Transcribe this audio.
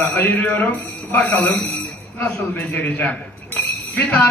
Ayırıyorum. Bakalım nasıl becereceğim. Bir tane.